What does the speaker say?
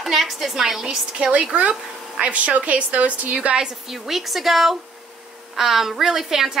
Next is my least killie group. I've showcased those to you guys a few weeks ago. Really fantastic.